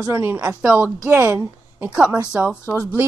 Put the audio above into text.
Was running, I fell again and cut myself, so I was bleeding.